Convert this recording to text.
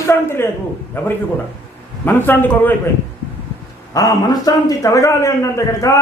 మనశ్శాంతి లేదు ఎవరికి కూడా, మనశ్శాంతి కరువు అయిపోయింది. ఆ మనశ్శాంతి కలగాలి అంటే కనుక.